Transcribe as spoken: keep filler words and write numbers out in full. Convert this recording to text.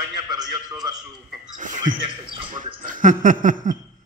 Perdió toda su, su riqueza y su potestad.